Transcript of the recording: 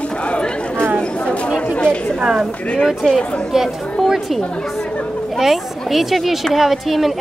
So we need to get you to get 4 teams. Okay? Each of you should have a team in.